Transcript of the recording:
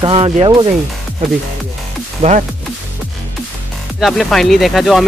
कहाँ गया हुआ कहीं अभी बाहर? आपने फाइनली देखा जो।